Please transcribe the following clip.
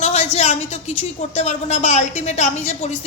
হয় যে আমি তো কিছুই করতে পারবো না, বা আলটিমেট আমি যে পরিস্থিতি।